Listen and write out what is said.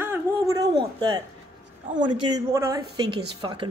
No, why would I want that? I want to do what I think is fucking